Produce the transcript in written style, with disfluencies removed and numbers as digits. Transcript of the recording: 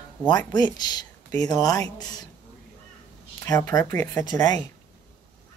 White Witch, be the light. How appropriate for today.